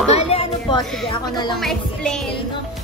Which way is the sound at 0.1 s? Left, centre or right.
Centre.